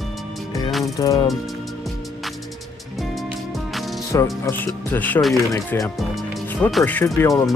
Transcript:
And so to show you an example, Splipper should be able to